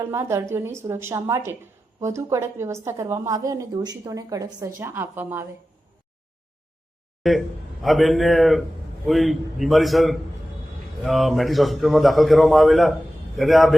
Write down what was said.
દર્દીઓની સુરક્ષા માટે વધુ કડક વ્યવસ્થા કરવામાં આવે અને દોષિતોને કડક સજા આપવામાં આવે. આ બેનને કોઈ બીમારીસર મેટિસ હોસ્પિટલમાં દાખલ કરવામાં આવેલા, ત્યારે આ.